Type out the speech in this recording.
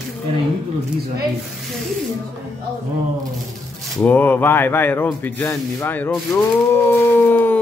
Era il libro di Israele. Oh. Oh, vai, vai, rompi Jenny, vai, rompi. Oh!